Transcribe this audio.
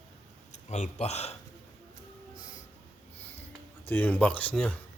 Alpha. Ito yung box niya.